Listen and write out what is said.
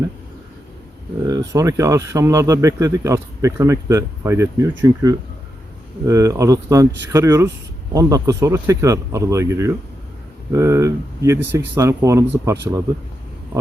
Sonraki akşamlarda bekledik. Artık beklemek de fayda etmiyor. Çünkü arılıktan çıkarıyoruz. 10 dakika sonra tekrar arılığa giriyor. 7-8 tane kovanımızı parçaladı.